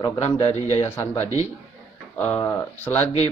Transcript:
Program dari Yayasan Padi, selagi.